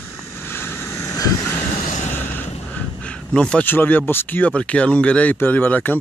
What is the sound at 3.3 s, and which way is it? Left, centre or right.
Speech, centre.